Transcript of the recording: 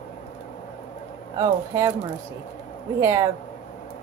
Oh, have mercy. We have